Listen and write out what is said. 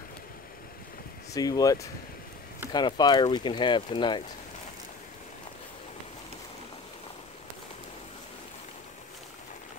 See what kind of fire we can have tonight.